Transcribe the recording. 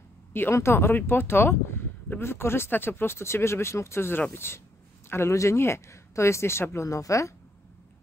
I on to robi po to, żeby wykorzystać po prostu ciebie, żebyś mógł coś zrobić. Ale ludzie nie. To jest nieszablonowe.